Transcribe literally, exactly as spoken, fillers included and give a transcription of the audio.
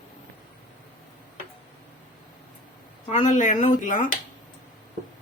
வானலில் எண்ணெய் ஊற்றிக்கலாம்.